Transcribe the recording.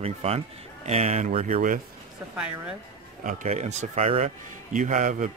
Having fun, and we're here with Sapphira. Okay, and Sapphira, you have a